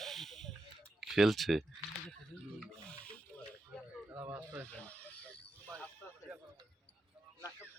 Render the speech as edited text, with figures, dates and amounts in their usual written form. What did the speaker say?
খেলছে।